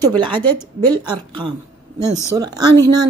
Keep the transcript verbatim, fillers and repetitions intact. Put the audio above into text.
اكتب العدد بالأرقام من صورة. أنا هنا.